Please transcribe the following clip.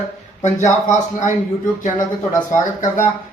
Punjab fast line YouTube channel تے تہاڈا سواگت کردا۔